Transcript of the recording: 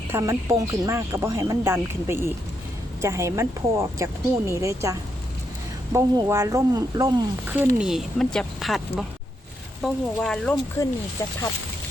ถ้ามันโป่งขึ้นมากก็บ่ให้มันดันขึ้นไปอีก จะให้มันโผล่ออกจากหูนี่เลยจ้ะ บ่ฮู้ว่าลมขึ้นนี่มันจะพัดบ่ บ่ฮู้ว่าลมขึ้นนี่จะพัด